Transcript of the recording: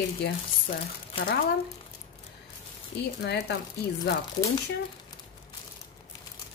Серьги с кораллом. И на этом и закончим.